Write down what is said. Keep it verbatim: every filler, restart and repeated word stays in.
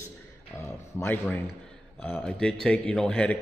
Uh, migraine. Uh, I did take, you know, headache.